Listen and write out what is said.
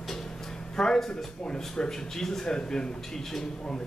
Prior to this point of Scripture, Jesus had been teaching on the